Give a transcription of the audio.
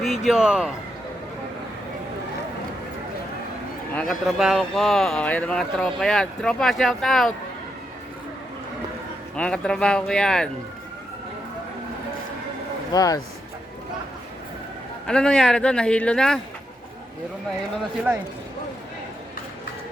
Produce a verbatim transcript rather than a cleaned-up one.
Video. Mga katrabaho ko. O, ayan ang mga tropa yan. Tropa, shout out. Mga katrabaho ko yan. Boss. Ano nangyari doon? Nahilo na? Meron na, hilo na sila eh.